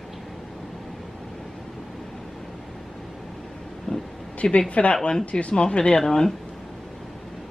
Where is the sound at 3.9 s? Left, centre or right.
Left.